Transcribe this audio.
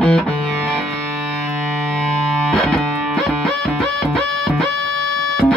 (no speech)